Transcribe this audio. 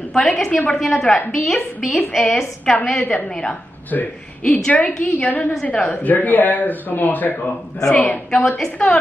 Pone que es 100% natural. Beef es carne de ternera. Sí. Y jerky, yo no sé traducir. Jerky es como seco. Pero Sí, es como.